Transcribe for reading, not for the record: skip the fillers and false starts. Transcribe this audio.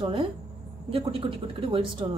Stone, இங்கே குட்டி குட்டி குட்டி குட்டி ஒயிட் ஸ்டோன்.